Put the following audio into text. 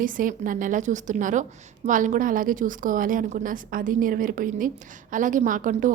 Same నన్ను ఎలా చూస్తున్నారో వాళ్ళని కూడా అలాగే చూసుకోవాలి అనుకున్న, అది నెరవేరిపోయింది. అలాగే మాకంటూ.